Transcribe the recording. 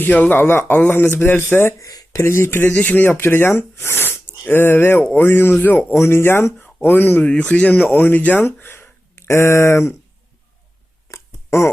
İnşallah Allah nasip ederse PlayStation'ı yaptıracağım. Ve oyunumuzu oynayacağım. Oyunumuzu yükleyeceğim ve oynayacağım.